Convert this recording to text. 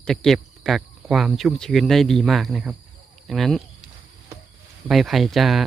จะเก็บกักความชุ่มชื้นได้ดีมากนะครับ ดังนั้น ใบไผ่จะ